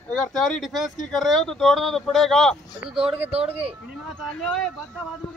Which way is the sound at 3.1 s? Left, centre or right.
Right.